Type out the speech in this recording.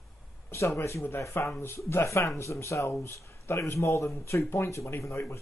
Celebrating with their fans themselves, that it was more than 2 points in one, even though it was